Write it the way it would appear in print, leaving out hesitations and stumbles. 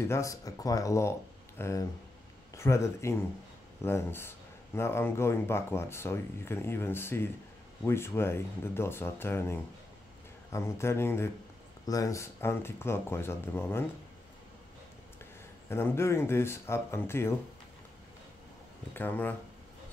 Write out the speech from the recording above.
That's quite a lot threaded in lens. Now I'm going backwards, so you can even see which way the dots are turning. I'm turning the lens anti-clockwise at the moment, and I'm doing this up until the camera.